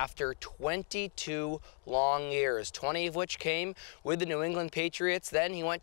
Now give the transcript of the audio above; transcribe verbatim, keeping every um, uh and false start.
After twenty-two long years, twenty of which came with the New England Patriots. Then he went